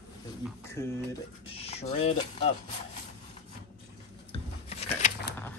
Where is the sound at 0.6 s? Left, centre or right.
Centre.